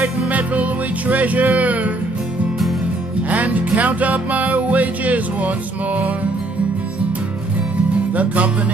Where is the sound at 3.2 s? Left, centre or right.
Right.